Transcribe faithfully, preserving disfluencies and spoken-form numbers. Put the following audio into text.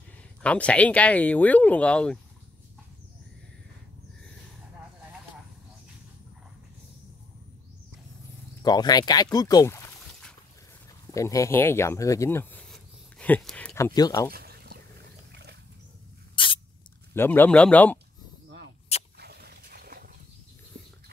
Không xảy cái quýu luôn rồi. Còn hai cái cuối cùng. Nên hé hé dòm hơi dính không? Thăm trước ổng. Lớm lớm lớm lớm.